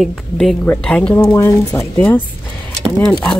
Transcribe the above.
Big, big rectangular ones like this. And then, oh,